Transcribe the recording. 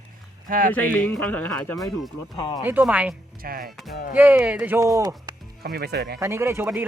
ถ้า ไม่ใช่ลิงก์ความเสียหายจะไม่ถูกลดทอน นี่ตัวใหม่ ใช่ เย้ได้โชว์ เขามีใบ search ไง คราวนี้ก็ได้โชว์ buddy.